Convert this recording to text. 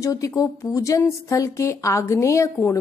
ज्योति को पूजन स्थल के आग्नेय कोण।